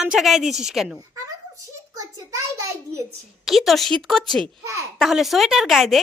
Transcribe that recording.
গামছা গায়ে দিয়েছিস কেন? আমার খুব শীত করছে তাই গায়ে দিয়েছি। কি তোর শীত করছে? হ্যাঁ। তাহলে সোয়েটার গায়ে দে।